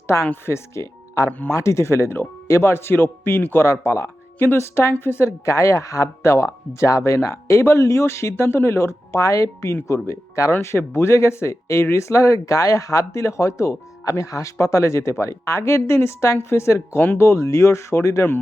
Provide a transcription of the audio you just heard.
Stung ফেসকে আর মাটিতে ফেলে দিল। এবার ছিল পিন করার পালা, কিন্তু স্ট্যাং ফেসের গায়ে হাত দেওয়া যাবে না। এইবার লিও সিদ্ধান্ত নিল ওর পায়ে পিন করবে, কারণ সে বুঝে গেছে এই রেসলারের গায়ে হাত দিলে হয়তো আমি হাসপাতালে যেতে পারি। আগের দিন স্ট্যাং ফেসের গন্ধ লিওর শরীরের।